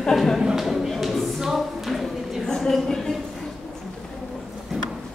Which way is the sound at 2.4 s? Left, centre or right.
Centre.